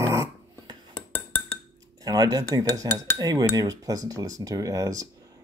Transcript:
And I don't think that sounds anywhere near as pleasant to listen to as